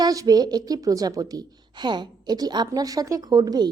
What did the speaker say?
আসবে একটি প্রজাপতি। হ্যাঁ, এটি আপনার সাথে ঘটবেই।